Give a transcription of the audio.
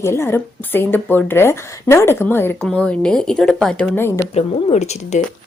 எல்லாரும் சேர்ந்து போடுற நாடகமாக இருக்குமோன்னு இதோட பார்த்தோன்னா இந்த ப்ரோமோ முடிச்சிடுது.